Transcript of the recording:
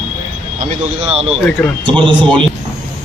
आम्ही दोघे जण आलो. एक रन. जबरदस्त बॉलिंग.